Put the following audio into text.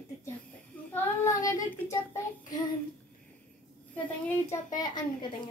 Itu capek. Tolong, aku kecapean. Katanya kecapean katanya.